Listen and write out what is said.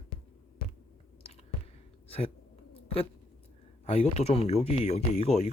셋, 끝. 아, 이것도 좀 여기 이거.